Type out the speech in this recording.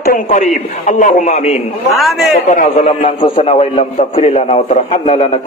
قريب. اللهم آمين. آمين. ربنا ظلمنا أنفسنا وإن لم تغفر لنا وترحمنا.